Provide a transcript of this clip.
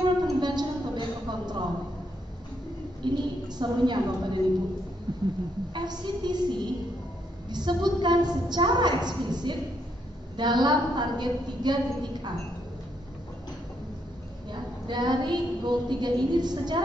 Convention on Tobacco Control. Ini serunya, Bapak dan Ibu. FCTC disebutkan secara eksplisit dalam target 3.A. Ya, dari goal 3 ini secara